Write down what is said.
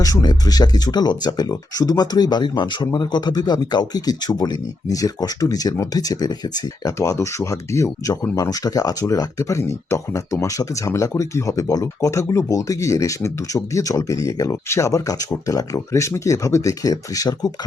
শুনে তৃষা কিছুটা লজ্জা পেল। শুধুমাত্র এই বাড়ির মান সম্মানের কথা ভেবে আমি কাউকে কিচ্ছু বলিনি। নিজের কষ্ট নিজের মধ্যে চেপে রেখেছি। এত আদর সোহাগ দিয়েও যখন মানুষটাকে আঁচলে রাখতে পারিনি, তখন আর তোমার সাথে ঝামেলা করে কি হবে বলো? কথাগুলো বলতে গিয়ে রেশমির দু চোখ দিয়ে জল বেরিয়ে গেল। সে আবার কাজ করতে লাগলো। রেশমিকে এভাবে দেখে তৃষার খুব